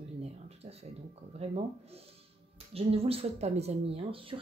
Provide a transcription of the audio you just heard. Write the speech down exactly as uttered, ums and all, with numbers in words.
Urinaire, hein, tout à fait. Donc vraiment, je ne vous le souhaite pas, mes amis, hein, surtout.